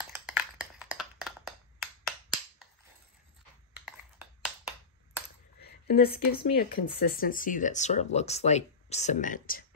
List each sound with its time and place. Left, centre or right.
0.1 s finger snapping: centre
3.8 s a sound: centre
5.9 s speech: left